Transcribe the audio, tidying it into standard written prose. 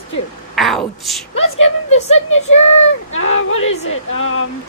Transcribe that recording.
Too. Ouch! Let's give him the signature! What is it?